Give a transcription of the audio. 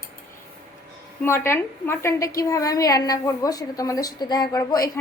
মটনটা কিভাবে আমি রান্না করব সেটা তোমাদের সাথে দেখা করব। এখানে।